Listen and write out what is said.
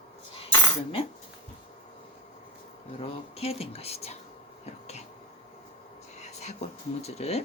자, 그러면 이렇게 된 것이죠. 이렇게. 자, 사골 고무줄을.